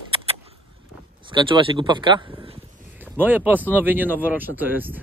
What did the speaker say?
Skończyła się głupawka? Moje postanowienie noworoczne to jest